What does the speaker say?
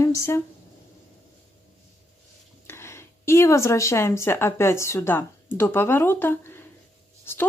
И возвращаемся опять сюда до поворота.